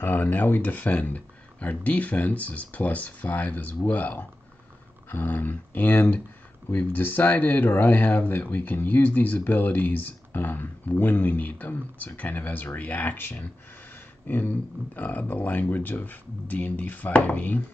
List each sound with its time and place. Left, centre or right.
0.0 s speech: left
14.2 s a sound: left
15.0 s speech: left